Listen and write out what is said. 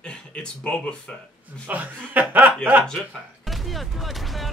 It's Boba Fett. He has a jetpack.